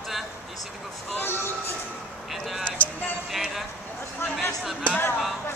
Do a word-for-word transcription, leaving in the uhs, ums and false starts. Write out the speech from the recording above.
Hier zit ik op school. En uh, ik zit in de derde. Ik zit meestal het A-gebouw.